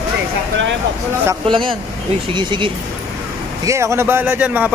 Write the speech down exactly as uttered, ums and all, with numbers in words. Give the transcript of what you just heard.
Hindi, sakto lang yan, Pops. Sakto lang yan. Uy, sige, sige. Sige, ako na bahala dyan mga.